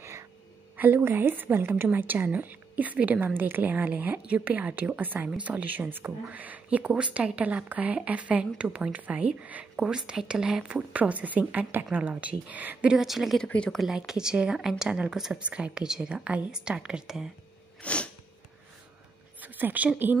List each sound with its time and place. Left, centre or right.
0.0 s a sound: right
0.7 s a woman's voice: right
12.9 s speech: centre
13.4 s speech: centre
13.7 s a woman's voice: centre
17.8 s sneeze: centre
19.4 s a woman's voice: right